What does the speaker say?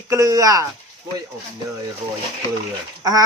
เกลือ กล้วยอบเนยโรยเกลือ